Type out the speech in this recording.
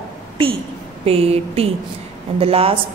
T, peti. And the last.